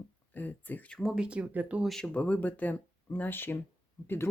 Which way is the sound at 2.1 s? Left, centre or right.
Left.